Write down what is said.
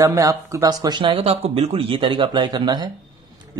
में आपके पास क्वेश्चन आएगा तो आपको बिल्कुल ये तरीका अप्लाई करना है।